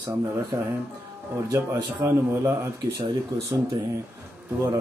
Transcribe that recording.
सामने रखा है। और जब आशिकान मौला आपकी शायरी को सुनते हैं तो वो।